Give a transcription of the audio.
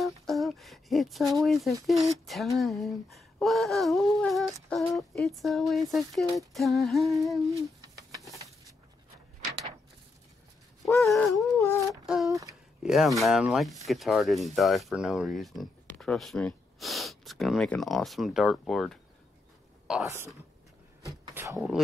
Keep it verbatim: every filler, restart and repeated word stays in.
Oh, it's always a good time. Whoa, whoa, oh, it's always a good time. Whoa, whoa, oh. Yeah, man, my guitar didn't die for no reason. Trust me. It's gonna make an awesome dartboard. Awesome. Totally.